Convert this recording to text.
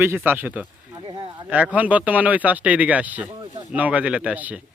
বেশি চাষ হতো। এখন বর্তমানে ওই চাষটা এদিকে আসছে, নওগাঁ জেলাতে আসছে।